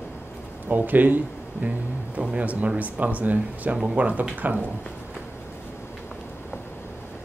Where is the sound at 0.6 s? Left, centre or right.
Right.